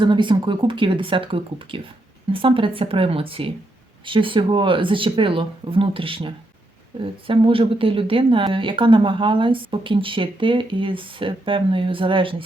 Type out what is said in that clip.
Вісімкою кубків і десяткою кубків. Насамперед це про емоції. Щось його зачепило внутрішньо. Це може бути людина, яка намагалась покінчити із певною залежністю.